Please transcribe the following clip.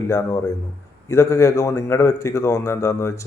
ഇല്ല എന്ന് പറയുന്നു. ഇതൊക്കെ കേൾക്കുമ്പോൾ നിങ്ങളുടെ വ്യക്തിക്ക് തോന്നുന്നത് എന്താണെന്ന് വെച്ചാൽ.